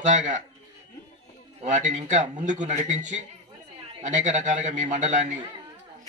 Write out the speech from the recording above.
వాటిని ఇంకా ముందుకు నడిపించి అనేక రకాలుగా మీ మండలాన్ని.